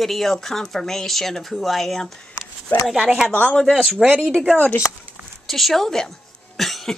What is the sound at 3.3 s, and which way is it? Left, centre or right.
Speech, left.